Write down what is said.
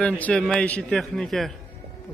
Birinchi maishiy texnika.